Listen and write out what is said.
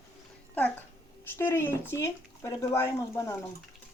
Так, 4 яйці перебиваємо з бананом.